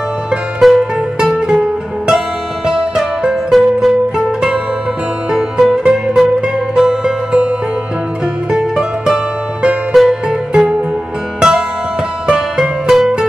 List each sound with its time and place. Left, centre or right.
0.6 s music: centre
1.5 s music: centre
5.3 s music: centre
5.9 s music: centre
8.5 s music: centre